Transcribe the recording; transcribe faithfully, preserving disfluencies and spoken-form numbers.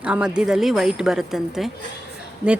ಆ ಮಧ್ಯದಲ್ಲಿ ವೈಟ್ ಬರುತ್ತಂತೆ.